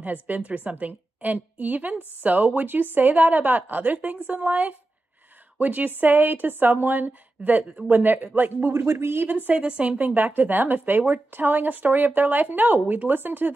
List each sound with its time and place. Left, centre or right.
0.0 s a woman's voice: right
2.0 s a woman's voice: left
2.2 s a woman's voice: right
8.0 s a woman's voice: right
8.7 s speech: right
9.5 s a woman's voice: right